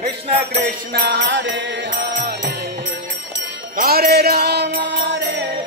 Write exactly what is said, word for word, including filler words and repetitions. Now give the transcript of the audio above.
Krishna Krishna, Hare Hare, Hare Rama, Hare.